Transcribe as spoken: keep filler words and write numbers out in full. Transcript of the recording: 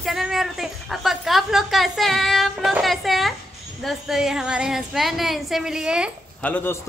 Channel में। और बताइए आप आप लोग कैसे हैं, आप लोग कैसे हैं? दोस्तों ये हमारे हस्बैंड हैं, इनसे मिलिए। हेलो दोस्तों।